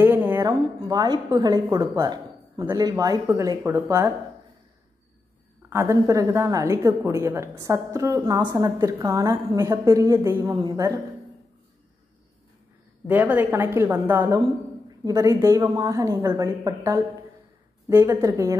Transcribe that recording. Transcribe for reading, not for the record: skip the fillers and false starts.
நேரம் வாய்ப்புகளை கொடுப்பார். முதலில் வாய்ப்புகளை கொடுப்பார், அதன் பிறகுதான் அழிக்கக்கூடியவர். சத்ரு நாசனத்திற்கான மிகப்பெரிய தெய்வம் இவர். தேவதை கணக்கில் வந்தாலும் இவரை தெய்வமாக நீங்கள் வழிபட்டால் தெய்வத்திற்கு